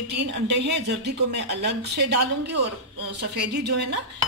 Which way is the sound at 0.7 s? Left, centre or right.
Right.